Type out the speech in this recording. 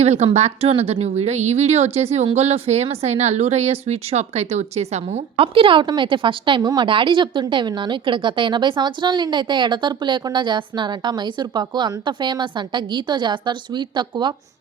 Welcome back to another new video. ఈ video వచ్చేసి ఒంగోలులో ఫేమస్ అయిన అల్లూరయ్య స్వీట్ షాప్కి అయితే వచ్చేసాము. షాప్కి రావటం అయితే ఫస్ట్ టైం. మా డాడీ చెప్తుంటే విన్నాను, ఇక్కడ గత 80 సంవత్సరాల నుండి అయితే ఎడతెరపు లేకుండా చేస్తున్నారంట మైసూర్ పాకు. అంత ఫేమస్ అంట. గీతో చేస్తారు, స్వీట్ తక్కువ.